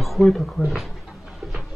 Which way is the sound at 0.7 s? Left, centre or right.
Centre.